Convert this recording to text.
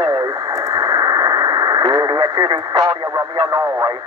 India 2 Victoria Romeo Norway.